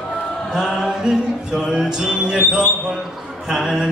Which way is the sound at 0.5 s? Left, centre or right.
Centre.